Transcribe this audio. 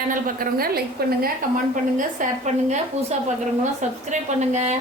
Channel பார்க்குறவங்க like பண்ணுங்கள், comment பண்ணுங்கள், ஷேர் பண்ணுங்கள். புதுசாக பார்க்குறவங்களாம் சப்ஸ்கிரைப் பண்ணுங்கள்.